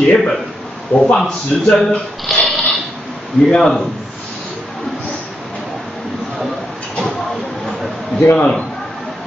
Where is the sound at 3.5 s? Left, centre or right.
Centre.